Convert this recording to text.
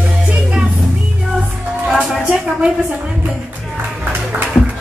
Chicas, niños, para Francesca muy especialmente.